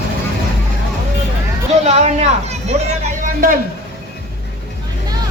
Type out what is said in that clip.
Lavanya 3500.